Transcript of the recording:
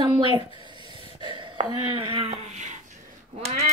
Somewhere.